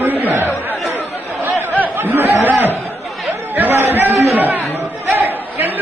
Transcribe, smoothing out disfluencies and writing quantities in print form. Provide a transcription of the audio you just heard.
இல்ல, முடியல.